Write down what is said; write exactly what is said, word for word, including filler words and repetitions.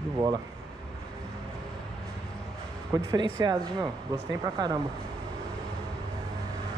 De bola. Ficou diferenciado, não? Gostei pra caramba.